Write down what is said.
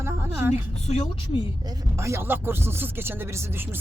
Şimdi suya uçmuyor. Evet. Ay Allah korusun, sus, geçen de birisi düşmüş.